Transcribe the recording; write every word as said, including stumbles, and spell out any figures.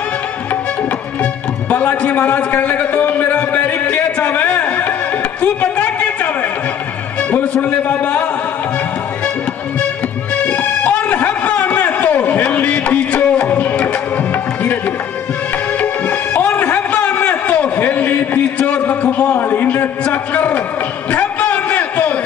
बालाजी महाराज कहने लगे तो मेरा बैरी के चावे, तू बता के चावे। बोले सुन ले बाबा, और रहबा ने तो हेली दीजो, धीरे धीरे, और रहबा ने तो हेली दीजो रखवाली ने चाकर, रहबा ने तो।